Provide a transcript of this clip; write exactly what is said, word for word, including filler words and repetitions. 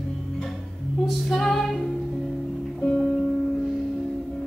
Ons fluit.